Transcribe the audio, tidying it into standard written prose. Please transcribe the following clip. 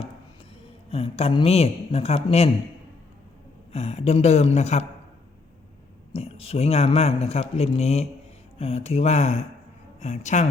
กันมีดนะครับแน่น เดิมๆนะครับ เนี่ยสวยงามมากนะครับเล่มนี้ ถือว่า ช่าง